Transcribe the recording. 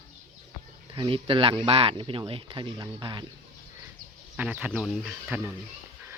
ทางนี้เป็นหลังบ้านนะพี่น้องเอ้ย ทางนี้หลังบ้าน อันนั้นถนน ถนน